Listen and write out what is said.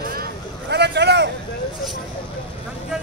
चलो चलो।